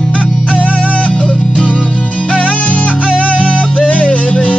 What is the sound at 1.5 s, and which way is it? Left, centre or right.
Music, right.